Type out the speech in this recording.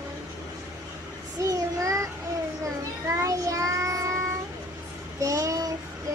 Sima is on fire. This.